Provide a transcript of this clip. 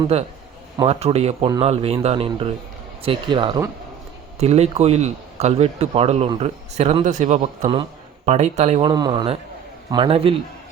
மாற்றுடைய பொன்னால் வேய்ந்தான் என்று சேக்கிழாரும், தில்லைக்கோயில் கல்வெட்டு பாடல் ஒன்று சிறந்த சிவபக்தனும் படைத்தலைவனுமான மணவில்.